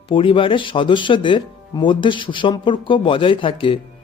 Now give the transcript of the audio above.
পরিবারের সদস্যদের মধ্যে সুসম্পর্ক বজায় থাকে।